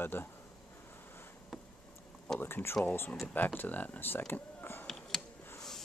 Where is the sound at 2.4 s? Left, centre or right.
Left.